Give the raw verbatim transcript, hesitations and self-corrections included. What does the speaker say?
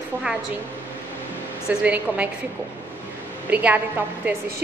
Forradinho, pra vocês verem como é que ficou. Obrigada então por ter assistido.